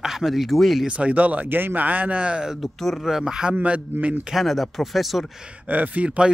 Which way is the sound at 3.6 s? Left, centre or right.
Right.